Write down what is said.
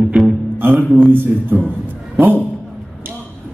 A ver cómo dice esto. ¡Vamos!